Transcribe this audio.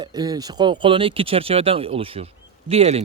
Koloni iki çerçeveden oluşuyor. Diyelim.